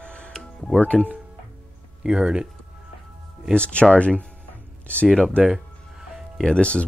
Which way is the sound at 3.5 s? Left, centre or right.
Left.